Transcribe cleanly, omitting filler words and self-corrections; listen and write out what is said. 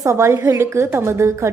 சவால்களுக்கு தமது